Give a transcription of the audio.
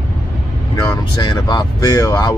You know what I'm saying? If I fail, I